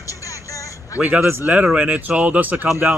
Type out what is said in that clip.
We got this letter and it told us to come down.